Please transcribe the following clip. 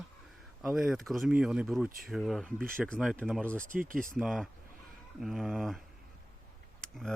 Але я так розумію, вони беруть більш, як знаєте, на морозостійкість, на